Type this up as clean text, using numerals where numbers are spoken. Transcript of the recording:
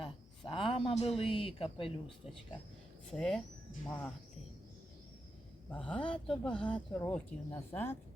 Сама велика пелюсточка — це мати. Багато-багато років назад.